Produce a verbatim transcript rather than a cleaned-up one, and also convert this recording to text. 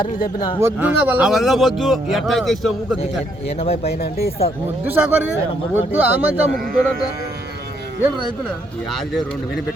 చెప్పిన. వద్దు. ఆ వల్ల వద్దు, ఎట్టయితే ఇస్తావు ఊక గిట్ట. ఎనభై పైన అంటే ఇస్తా. వద్దు సాకరి, వద్దు. ఆ మంచి అమ్ముకుంటాడంట ఏం రైతులు? ఈ ఆల్దే రెండు విని.